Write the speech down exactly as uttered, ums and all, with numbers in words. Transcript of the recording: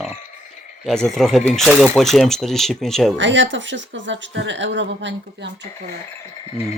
Ja za trochę większego płaciłem czterdzieści pięć euro. A ja to wszystko za cztery euro, bo pani kupiłam czekoladkę.